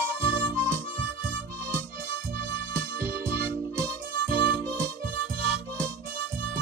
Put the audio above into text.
(no speech)